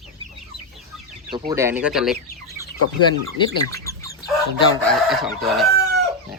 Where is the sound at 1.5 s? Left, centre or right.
Centre.